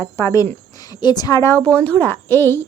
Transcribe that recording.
পাবেন। এছাড়াও বন্ধুরা, এই